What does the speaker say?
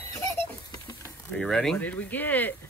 Are you ready? What did we get?